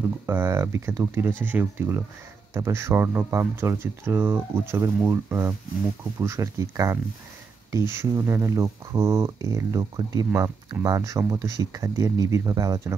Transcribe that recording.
বিখ্যাত উক্তি রয়েছে সেই উক্তিগুলো। তারপর স্বর্ণপাম চলচ্চিত্র উৎসবের মুখ্য পুরস্কার কি? কান। টেকসই উন্নয়নের লক্ষ্য এর লক্ষ্যটি মানসম্মত শিক্ষা দিয়ে নিবিড়ভাবে আলোচনা।